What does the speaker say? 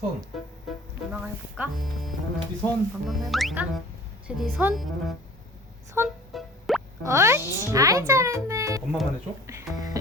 손. 엄마가 해볼까? 이 손. 엄마가 해볼까? 제디 손. 손. 옳지. 아이, 잘했네. 엄마만 해줘.